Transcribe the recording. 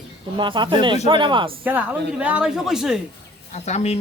মাছ আছে নে? কয়টা মাছ? কেন আলমগীর ভাই 250 কইছে। আচ্ছা আমি।